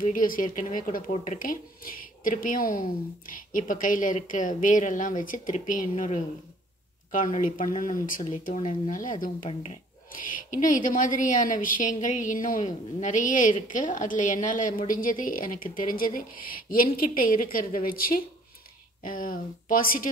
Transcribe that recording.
Videos ஏற்கனவே கூட போட்டிருக்கேன். திருப்பியும் இப்போ கையில் இருக்க வேரெல்லாம் வச்சு திருப்பியும் இன்னொரு காணொளி பண்ணணும்னு சொல்லி தோணுனதுனால அதுவும் பண்ணுறேன். இன்னும் இது மாதிரியான விஷயங்கள் இன்னும் நிறைய இருக்குது. அதில் என்னால் முடிஞ்சது, எனக்கு தெரிஞ்சது, என்கிட்ட இருக்கிறத வச்சு பாசிட்டிவ்.